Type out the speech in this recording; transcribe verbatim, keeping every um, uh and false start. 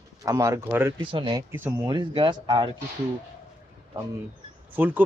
আমার ঘরের পিছনে কিছু মরিচ গাছ আর কিছু ফুলকপি।